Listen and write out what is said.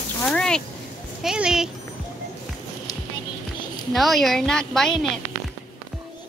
All right. Haley. No, you're not buying it.